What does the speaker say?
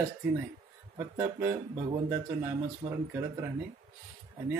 जास्ती नाही, फक्त आपलं भगवंताचं नामस्मरण करत राहणे आणि.